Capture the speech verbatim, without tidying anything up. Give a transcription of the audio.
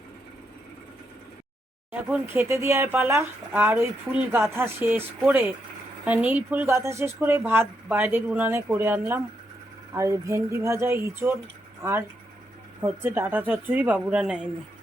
এখন খেতে দেওয়ার পালা। আর ওই ফুল গাঁথা শেষ করে, নীল ফুল গাঁথা শেষ করে ভাত বাইরের উনানে করে আনলাম। আর ভেন্ডি ভাজা, ইঁচড় আর হচ্ছে ডাঁটা চচ্চড়ি বাবুরা নেয়নি।